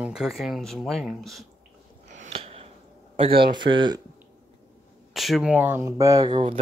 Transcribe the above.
I'm cooking some wings. I gotta fit two more in the bag over